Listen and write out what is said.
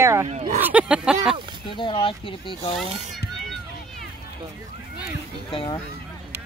Do they like you to be goalie? They are.